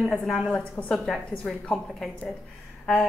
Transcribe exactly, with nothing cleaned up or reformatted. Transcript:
As an analytical subject is really complicated. Um,